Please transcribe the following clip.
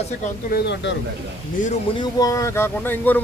అంతు లేదు అంటారు. మీరు మునిగిపోవడమే కాకుండా ఇంకోరు.